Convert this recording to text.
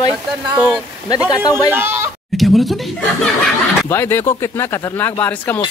भाई। तो मैं दिखाता हूँ भाई। क्या बोला तूने? भाई देखो कितना खतरनाक बारिश का मौसम।